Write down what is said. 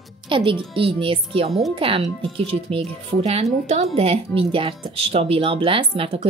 Eddig így néz ki a munkám, egy kicsit még furán mutat, de mindjárt stabilabb lesz, mert a